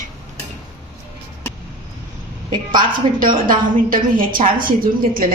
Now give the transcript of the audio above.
एक 5 मिनटं 10 मिनटं मी हे छान शिजवून घेतलेलं.